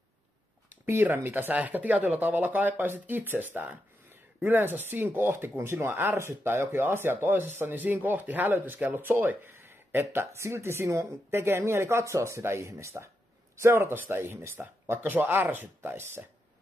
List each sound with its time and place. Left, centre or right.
0.8 s speech: right
11.2 s speech: right